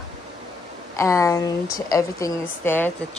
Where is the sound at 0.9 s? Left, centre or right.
Centre.